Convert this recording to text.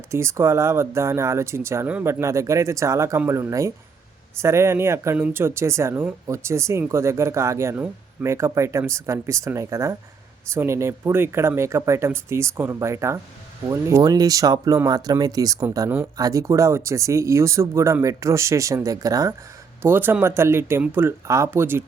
తీసుకోవాలా వద్దా అని ఆలోచించాను. బట్ నా దగ్గర అయితే చాలా కమ్మలు ఉన్నాయి. సరే అని అక్కడి నుంచి వచ్చేసాను. వచ్చేసి ఇంకో దగ్గరకు ఆగాను. మేకప్ ఐటమ్స్ కనిపిస్తున్నాయి కదా. సో నేను ఎప్పుడు ఇక్కడ మేకప్ ఐటమ్స్ తీసుకోను బయట, ఓన్లీ షాప్లో మాత్రమే తీసుకుంటాను. అది కూడా వచ్చేసి యూసుఫ్గూడ మెట్రో స్టేషన్ దగ్గర పోచమ్మ తల్లి టెంపుల్ ఆపోజిట్.